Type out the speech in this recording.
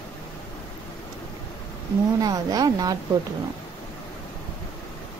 மூணாவதாக நாட் போட்டுறோம்.